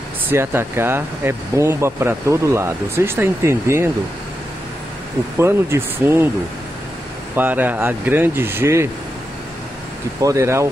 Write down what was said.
Se atacar, é bomba para todo lado. Você está entendendo o pano de fundo para a grande G que poderá